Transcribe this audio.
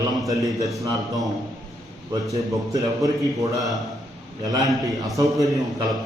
ఎల్లమ్మ తల్లి దర్శనార్థం వచ్చే భక్తులెవ్వరికీ కూడా ఎలాంటి అసౌకర్యం కలగ.